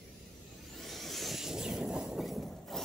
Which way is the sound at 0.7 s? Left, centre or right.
Centre.